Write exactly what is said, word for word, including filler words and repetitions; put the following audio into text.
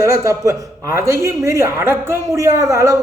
தப்பு. அதையும் மீறி அடக்க முடியாத அளவு.